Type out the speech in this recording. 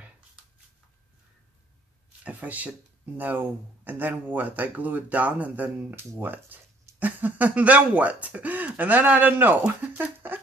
If I should know. And then what? I glue it down and then what? And then what? And then I don't know.